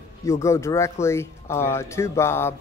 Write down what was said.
You'll go directly to Bob.